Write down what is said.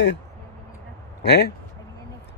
¿Eh?